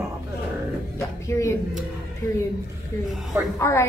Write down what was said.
Yeah, period, period, period. All right.